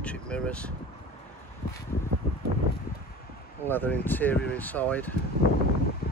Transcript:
Electric mirrors, leather interior inside.